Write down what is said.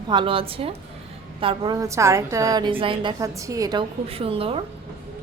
ভালো আছে। তারপরে হচ্ছে আরেকটা ডিজাইন দেখাচ্ছি, এটাও খুব সুন্দর।